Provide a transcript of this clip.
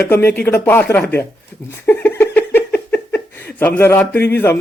एकमेकीकडे पाहत राहत्या. समजा रात्री बी समजा.